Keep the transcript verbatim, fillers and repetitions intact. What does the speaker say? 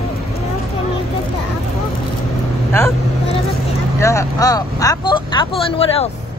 Now can you get the apple? Huh? What about the apple? Yeah. Oh, apple, apple, and what else?